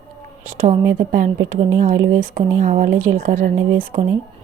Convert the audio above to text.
Stove మీద pan పెట్టుకుని oil వేసుకొని ఆవాలు జీలకర్ర అన్నీ వేసుకొని.